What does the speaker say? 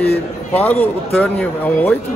Pago, o turn é um 8.